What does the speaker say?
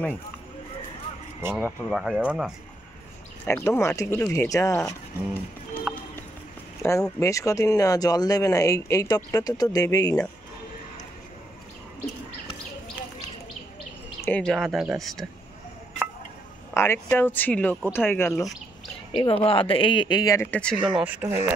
নেই, টমেটো গাছটা তো রাখা যাবে না, একদম মাটিগুলো ভেজা। বেশ কদিন জল দেবে না, এই টবটাতে তো দেবেই না। এই যে আদা গাছটা, আরেকটাও ছিল, কোথায় গেল? এই বাবা আদা, এই আরেকটা ছিল, নষ্ট হয়ে গেল।